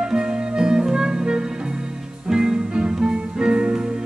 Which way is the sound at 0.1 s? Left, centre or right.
Centre.